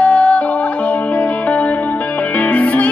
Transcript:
(no speech)